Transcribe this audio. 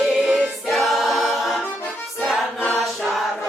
Вся наша.